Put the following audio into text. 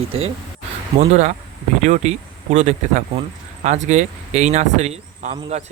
বন্ধুরা, ভিডিওটি পুরো দেখতে থাকুন। আজকে এই নার্সারির আম গাছে।